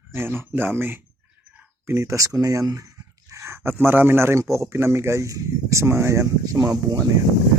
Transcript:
Ayan o, dami. Pinitas ko na yan. At marami na rin po ako pinamigay sa mga yan, sa mga bunga na yan.